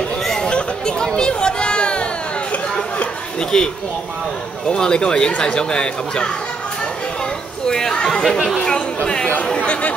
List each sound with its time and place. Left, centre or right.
0.2 s chatter: centre
0.5 s chatter: left
3.3 s speech: centre
7.6 s chatter: centre
8.0 s speech: centre
8.6 s chatter: centre
9.5 s speech: left